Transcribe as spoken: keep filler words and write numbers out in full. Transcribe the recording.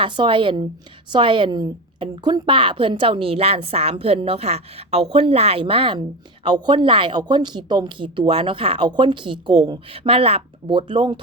ซอยอั่นซอยอั่นอันคุณป้าเพิ่นเจ้าหนี้ล้านสามเพิ่นเนาะค่ะ เอาคนร้ายมาเอาคนร้ายเอาคนขี้ตมขี้ตั๋วเนาะค่ะ เอาคนขี้โกงมารับบทลง